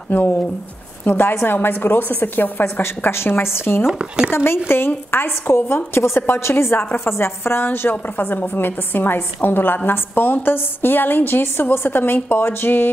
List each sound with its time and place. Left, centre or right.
0.1 s a woman's voice: left
2.8 s a woman's voice: left
3.8 s speech: centre
4.3 s a woman's voice: left
5.9 s a woman's voice: left
7.9 s a woman's voice: left